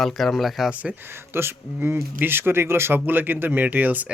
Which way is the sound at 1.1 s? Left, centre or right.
Right.